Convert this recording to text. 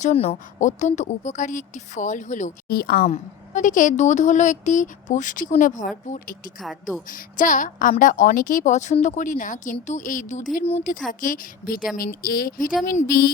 জন্য অত্যন্ত উপকারী একটি ফল হলো এই আম। অন্যদিকে দুধ হলো একটি পুষ্টিগুণে ভরপুর একটি খাদ্য, যা আমরা অনেকেই পছন্দ করি না, কিন্তু এই দুধের মধ্যে থাকে vitamin A, vitamin B.